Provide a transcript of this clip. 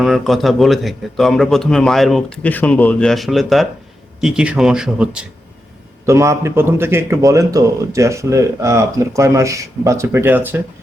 কথা বলে থাকে। তো আমরা প্রথমে মায়ের মুখ থেকে শুনবো যে আসলে তার কি কি সমস্যা হচ্ছে। তো মা, আপনি প্রথম থেকে একটু বলেন তো যে আসলে আপনার কয় মাস বাচ্চা পেটে আছে?